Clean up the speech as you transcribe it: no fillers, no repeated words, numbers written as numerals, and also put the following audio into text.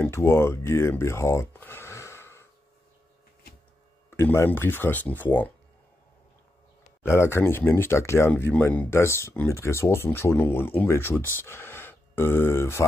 Agentur GmbH in meinem Briefkasten vor. Leider kann ich mir nicht erklären, wie man das mit Ressourcenschonung und Umweltschutz